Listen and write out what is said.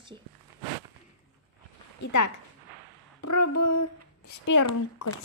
Итак, пробую с первым кольцом.